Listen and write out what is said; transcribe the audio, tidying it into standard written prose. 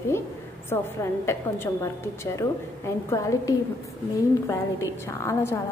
So front కొంచెం work ఇచ్చారు. And quality, main quality చాలా చాలా.